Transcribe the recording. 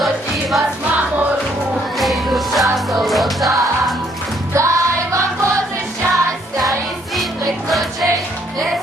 Золоті вас, мамо, руки, душа золота. Дай вам Боже щастя і світлих ночей. Не